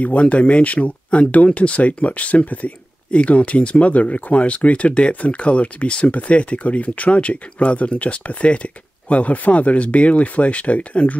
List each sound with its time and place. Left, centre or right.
0.0 s speech: left